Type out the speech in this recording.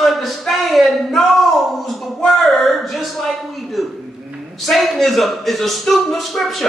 Understand, knows the word just like we do. Satan is a student of Scripture.